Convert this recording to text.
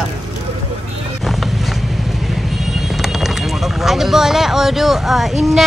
അതുപോലെ ഒരു ഇന്ന.